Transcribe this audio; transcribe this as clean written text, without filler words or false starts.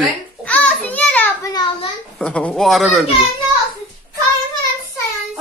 Olsun, yine abone olun. O ara verdi. Ne olsun. Kahve.